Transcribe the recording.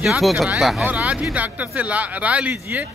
हो सकता है। और आज ही डॉक्टर से राय लीजिए।